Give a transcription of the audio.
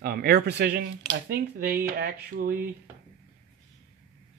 Aero Precision, I think they actually...